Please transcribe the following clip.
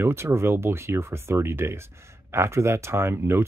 Notes are available here for 30 days. After that time, notes